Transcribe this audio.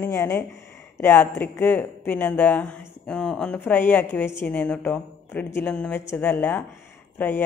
ഞാൻ രാത്രിക്ക് പിന്നെന്താ ഒന്ന് ഫ്രൈ ആക്കി വെച്ചിരുന്നു കേട്ടോ. ഫ്രിഡ്ജിലൊന്നും വെച്ചതല്ല, ഫ്രൈ.